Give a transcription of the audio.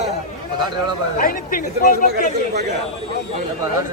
530 ரூபாய்.